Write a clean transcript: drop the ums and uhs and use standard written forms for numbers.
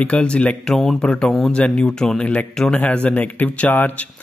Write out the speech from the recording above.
Particles: electron, protons and neutron. Electron has a negative charge.